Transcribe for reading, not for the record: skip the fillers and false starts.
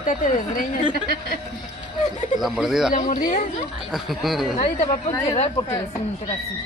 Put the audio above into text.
Te desgreñas. La mordida. ¿La mordida? Nadie te va a considerar porque es un pedacito.